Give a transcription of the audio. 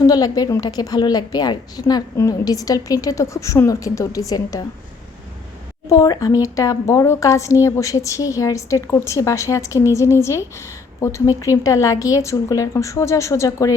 সুন্দর লাগবে, রুমটাকে ভালো লাগবে। আর না ডিজিটাল প্রিন্টে তো খুব সুন্দর কিন্তু ডিজাইনটা। এরপর আমি একটা বড় কাজ নিয়ে বসেছি, হেয়ার স্ট্রেট করছি বাসায় আজকে নিজে নিজেই। প্রথমে ক্রিমটা লাগিয়ে চুলগুলো এরকম সোজা সোজা করে।